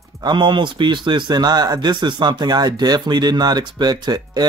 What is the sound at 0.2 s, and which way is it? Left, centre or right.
Speech, right.